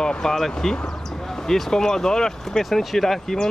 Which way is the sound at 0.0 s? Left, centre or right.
Left.